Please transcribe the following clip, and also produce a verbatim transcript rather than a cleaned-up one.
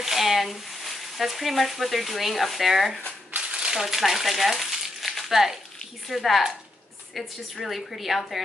And that's pretty much what they're doing up there. So it's nice, I guess. But he said that it's just really pretty out there.